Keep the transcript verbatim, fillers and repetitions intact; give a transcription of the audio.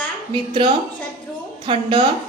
मित्र, शत्रू, थंड.